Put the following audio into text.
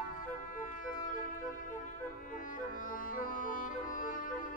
(no speech)